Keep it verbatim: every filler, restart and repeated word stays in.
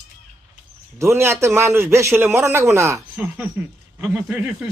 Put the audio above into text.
দুনিয়াতে মানুষ বেশি হলে মরণ লাগবো না।